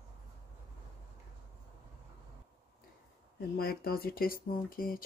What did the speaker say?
ما یک دازی تست مونم که.